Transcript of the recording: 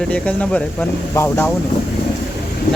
एकच नंबर आहे, पण भाव डाऊन आहे.